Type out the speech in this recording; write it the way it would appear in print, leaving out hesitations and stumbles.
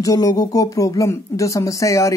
जो लोगों को प्रॉब्लम, जो समस्या आ रही।